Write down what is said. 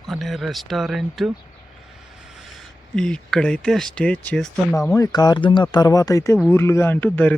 అనే రెస్టారెంట్. ఇక్కడైతే స్టే చేస్తున్నాము. ఈ ఖార్దుంగ్ తర్వాత అయితే ఊర్లుగా అంటూ.